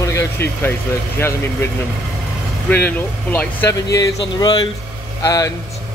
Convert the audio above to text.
Want to go tube crazy with her because she hasn't been ridden for like 7 years on the road, and